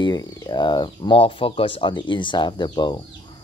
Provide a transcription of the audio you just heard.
More focus on the inside of the bowl.